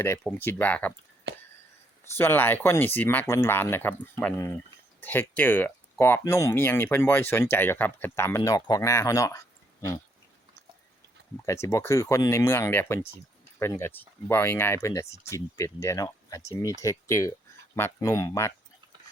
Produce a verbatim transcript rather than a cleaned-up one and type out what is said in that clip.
ได้ผมคิดว่าครับ ส่วนหลายคนนี่สิมักหวานๆนะครับ มัน texture กรอบนุ่มอีหยังนี่เพิ่นบ่สนใจหรอกครับคันตามบ้านนอกคอกนาเฮาเนาะอืม ก็สิบ่คือคนในเมืองเด้เพิ่นสิเพิ่นก็สิเว้าง่ายๆเพิ่นก็สิกินเป็นเด้เนาะอาจสิมี texture มักนุ่มมัก